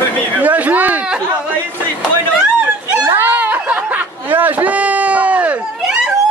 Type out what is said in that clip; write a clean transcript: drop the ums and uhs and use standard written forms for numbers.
Yasmin! Yasmin!